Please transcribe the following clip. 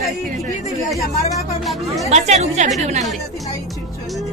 बच्चा रुक जा, वीडियो बना दे।